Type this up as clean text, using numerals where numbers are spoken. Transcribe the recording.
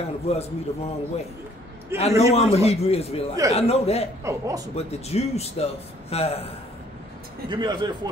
Kind of rubs me the wrong way. Yeah, I know I'm a Hebrew Israelite. Yeah. I know that. Oh, awesome. But the Jew stuff. Give me Isaiah 40.